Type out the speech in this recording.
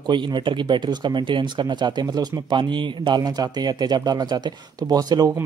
कोई इन्वर्टर की बैटरी उसका मेंटेनेंस करना चाहते हैं, मतलब उसमें पानी डालना चाहते हैं या तेजाब डालना चाहते हैं, तो बहुत से लोगों को।